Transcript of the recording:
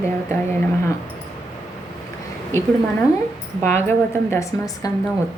దేవతాయ నమః. ఇప్పుడు మనం భాగవతం దశమస్కందం.